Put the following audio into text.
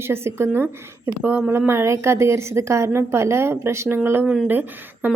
വിശ്വസിക്കുന്നു. ഇപ്പോൾ നമ്മൾ മഴയൊക്കെ അധികരിച്ചത് കാരണം പല പ്രശ്നങ്ങളുമുണ്ട്.